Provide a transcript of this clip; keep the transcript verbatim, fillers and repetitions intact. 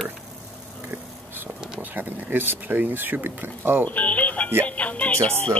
Okay, so what's happening? It's playing, should be playing. Oh, yeah, just uh,